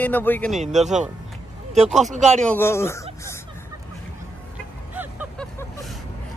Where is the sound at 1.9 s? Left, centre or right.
Centre.